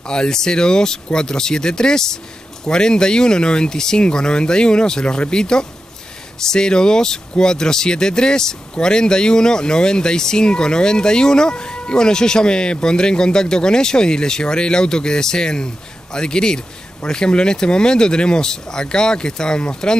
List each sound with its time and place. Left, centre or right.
0.0 s speech: centre